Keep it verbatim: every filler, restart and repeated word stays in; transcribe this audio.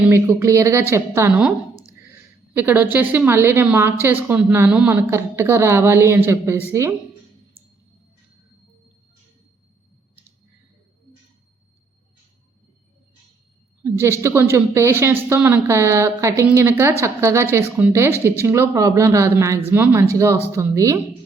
మీకు క్లియర్గా చెప్తాను. ఇక్కడ వచ్చేసి మళ్ళీ నేను మార్క్ చేసుకుంటున్నాను, మనకు కరెక్ట్గా రావాలి అని చెప్పేసి. జస్ట్ కొంచెం పేషెన్స్తో మనం కటింగ్ కనుక చక్కగా చేసుకుంటే స్టిచ్చింగ్లో ప్రాబ్లం రాదు, మ్యాక్సిమం మంచిగా వస్తుంది.